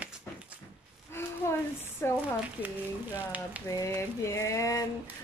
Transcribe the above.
Oh, I'm so happy. Grabe. Bien.